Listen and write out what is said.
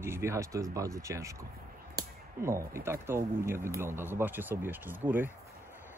Gdzieś wjechać to jest bardzo ciężko. No i tak to ogólnie wygląda. Zobaczcie sobie jeszcze z góry.